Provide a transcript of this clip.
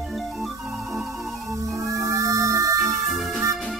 (no speech)